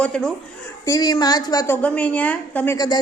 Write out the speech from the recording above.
ગોતડું ટીવીમાં અથવા તો ગમે ત્યાં તમે કદાચ.